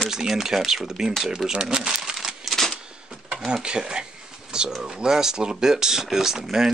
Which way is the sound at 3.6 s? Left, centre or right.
Right.